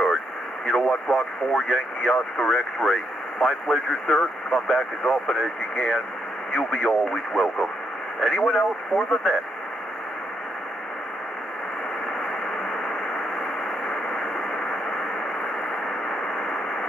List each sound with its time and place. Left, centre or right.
0.7 s speech: centre
6.9 s speech: centre
8.2 s speech: centre
12.2 s radio: centre